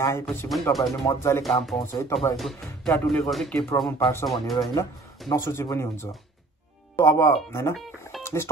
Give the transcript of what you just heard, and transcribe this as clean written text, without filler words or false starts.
आएपछि पनि तपाईँहरूले मजाले काम पाउँछ है। तपाईँहरूको ट्याटुले गर्दा केही प्रब्लम पार्छ भनेर होइन नसोचे पनि हुन्छ। अब होइन।